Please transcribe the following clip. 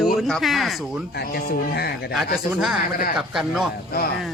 ครับ50 อาจจะ05ก็ได้ อาจจะ05มันจะกลับกันเนาะ ก็